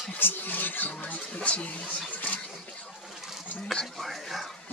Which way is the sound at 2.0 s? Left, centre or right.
Left.